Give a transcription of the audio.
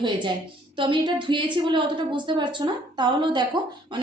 হয়ে যায়। তো আমি এটা ধুয়েছি বলে অতটা বুঝতে পারছো না, তাহলেও দেখো।